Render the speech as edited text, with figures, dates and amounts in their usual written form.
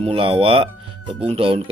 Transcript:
Temulawak, tepung daun.